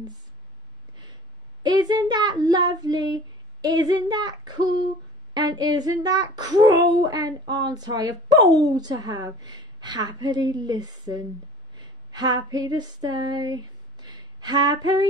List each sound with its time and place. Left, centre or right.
1.6 s a child's voice: centre
11.7 s female singing: centre